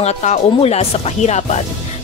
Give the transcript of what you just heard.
Mga tao mula sa kahirapan.